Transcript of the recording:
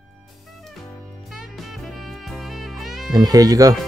And here you go.